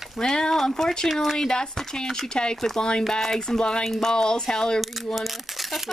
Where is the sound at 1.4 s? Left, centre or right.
Centre.